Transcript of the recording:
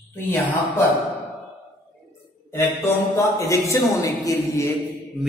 तो यहां पर इलेक्ट्रॉन का इजेक्शन होने के लिए।